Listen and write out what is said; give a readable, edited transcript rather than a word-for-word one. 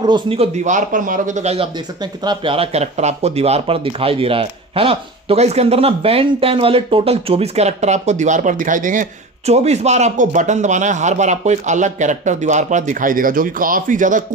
रोशनी को दीवार पर मारोगे तो गाइस आप देख सकते हैं कितना प्यारा कैरेक्टर आपको दीवार पर दिखाई दे रहा है, है ना। तो गाइस इसके अंदर ना बेन 10 वाले टोटल 24 कैरेक्टर आपको दीवार पर दिखाई देंगे। 24 बार आपको बटन दबाना है, हर बार आपको एक अलग कैरेक्टर दीवार पर दिखाई देगा, जो कि काफी ज्यादा।